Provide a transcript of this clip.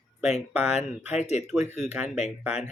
แบ่งปันไพ่เจ็ดถ้วยคือการแบ่งปัน